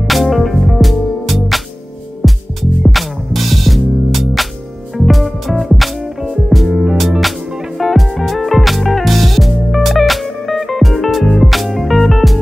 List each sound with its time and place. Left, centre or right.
0.0 s music: centre
7.0 s music: centre
7.4 s music: centre
7.7 s music: centre